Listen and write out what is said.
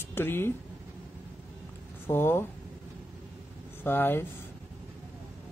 3, 4, 5.